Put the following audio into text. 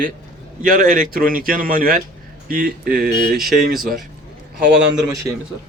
Yarı elektronik, yarı manuel bir şeyimiz var. Havalandırma şeyimiz var.